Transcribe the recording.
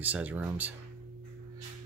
Size rooms.